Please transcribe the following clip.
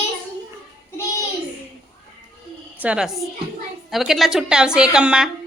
30. સરસ. હવે કેટલા છૂટા આવશે એકમમાં?